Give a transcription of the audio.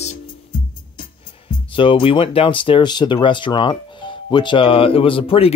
So we went downstairs to the restaurant, which it was a pretty